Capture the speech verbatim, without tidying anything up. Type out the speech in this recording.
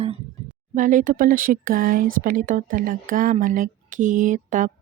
Bale, ito pala siya guys, palitaw talaga, malagkit, tapos.